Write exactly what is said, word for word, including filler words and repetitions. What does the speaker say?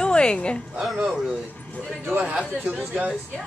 Doing? I don't know, really. Do I have to kill these guys? Yeah.